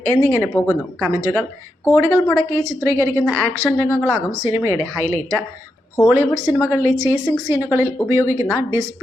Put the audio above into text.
എന്നിങ്ങനെ പോകുന്നു കമന്റുകൾ. കോടികൾ മുടക്കി ചിത്രീകരിക്കുന്ന ആക്ഷൻ രംഗങ്ങളാകും സിനിമയുടെ ഹൈലൈറ്റ്. ഹോളിവുഡ് സിനിമകളിലെ ചേസിംഗ് സീനുകളിൽ ഉപയോഗിക്കുന്ന.